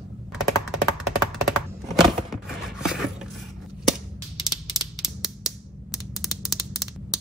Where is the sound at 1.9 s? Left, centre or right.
Centre.